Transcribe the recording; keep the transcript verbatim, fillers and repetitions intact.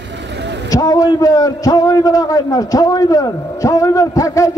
Чабый бер, чабый бер, ағайындар, чабый бер, чабый бер, така.